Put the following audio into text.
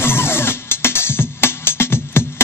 (no speech)